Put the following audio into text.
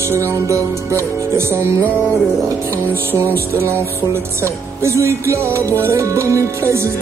Shit on double back. Yes, I'm loaded. I promise you I'm still on full attack. Bitch, we global, they book me places.